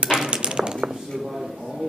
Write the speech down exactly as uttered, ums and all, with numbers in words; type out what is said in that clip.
You survived all.